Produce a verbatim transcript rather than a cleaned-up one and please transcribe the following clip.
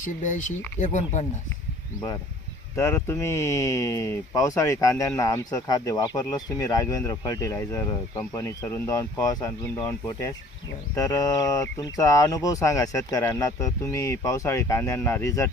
ब्याऐंशी एकोणपन्नास. बरं, तर तुम्ही पावसाळी कांद्यांना आमचं खाद्य वापरलंच तुम्ही राघवेंद्र फर्टिलायझर कंपनीचं वृंदावन फॉस आणि वृंदावन पोटॅश. बरं. तर अ, तुमचा अनुभव सांगा शेतकऱ्यांना. तर तुम्ही पावसाळी कांद्यांना रिझल्ट.